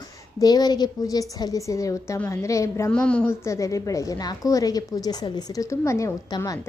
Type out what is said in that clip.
ದೇವರಿಗೆ ಪೂಜೆ ಸಲ್ಲಿಸಿದರೆ ಉತ್ತಮ ಅಂದರೆ ಬ್ರಹ್ಮ ಮುಹೂರ್ತದಲ್ಲಿ ಬೆಳಗ್ಗೆ 4:30ಗೆ ಪೂಜೆ ಸಲ್ಲಿಸಿದರೆ ತುಂಬಾ ಉತ್ತಮ ಅಂತ.